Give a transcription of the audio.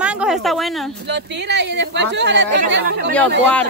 Mangos está buena. Lo tira y después yo guardo.